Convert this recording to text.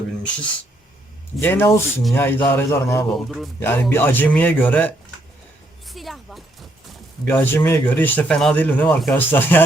Bilmişiz. Gene olsun ya, idare eder, ne yapalım. Yani bir acemiye göre Silah var. Bir acemiye göre işte fena değil, değil mi arkadaşlar? Yani.